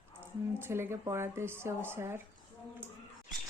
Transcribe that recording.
ছেলেকে পড়াতে এসছে ও স্যার।